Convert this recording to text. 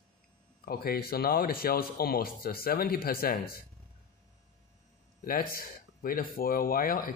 Okay, so now it shows almost 70%. Let's wait for a while.